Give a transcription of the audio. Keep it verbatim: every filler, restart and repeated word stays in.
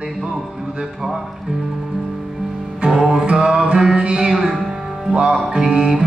They both knew their part. Both of them healing while deep.